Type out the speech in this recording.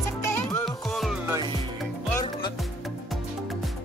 सकते हैं? बिल्कुल नहीं। पर।